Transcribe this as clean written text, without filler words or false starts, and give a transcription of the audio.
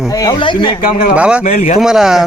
तुम्ही एक काम करा. बाबा, स्मेल घ्या. तुम्हाला.